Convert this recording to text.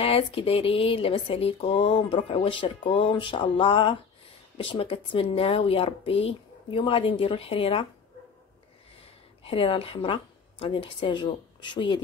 كي دايرين؟ لاباس عليكم؟ مبروك عواشركم ان شاء الله باش ما كتمناو يا ربي. اليوم غادي نديروا الحريره الحمراء. غادي نحتاجوا شوية.